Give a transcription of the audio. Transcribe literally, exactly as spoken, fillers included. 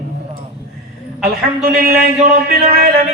আলহামদুলিল্লাহি রাব্বিল আলামিন।